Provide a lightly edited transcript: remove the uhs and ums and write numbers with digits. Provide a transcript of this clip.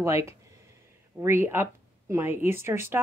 Like re-up my Easter stuff.